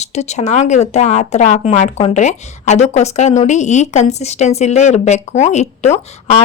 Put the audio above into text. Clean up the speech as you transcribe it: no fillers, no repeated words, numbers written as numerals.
ಅಷ್ಟು ಚೆನ್ನಾಗಿರುತ್ತೆ ಆ ಥರ ಹಾಕಿ ಮಾಡಿಕೊಂಡ್ರೆ. ಅದಕ್ಕೋಸ್ಕರ ನೋಡಿ, ಈ ಕನ್ಸಿಸ್ಟೆನ್ಸಿಲೇ ಇರಬೇಕು ಹಿಟ್ಟು. ಆ.